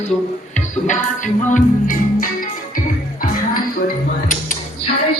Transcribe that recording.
สุขสมาธิมั่น อาหารสดใหม่ใช้